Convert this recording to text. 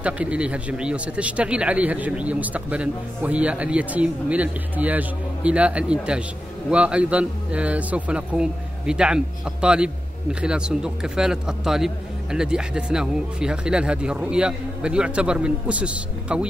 تنتقل إليها الجمعية وستشتغل عليها الجمعية مستقبلا، وهي اليتيم من الاحتياج إلى الإنتاج. وأيضا سوف نقوم بدعم الطالب من خلال صندوق كفالة الطالب الذي أحدثناه فيها خلال هذه الرؤية، بل يعتبر من أسس قوية.